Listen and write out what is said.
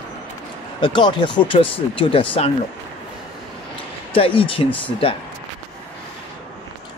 而高铁候车室就在3楼。在疫情时代。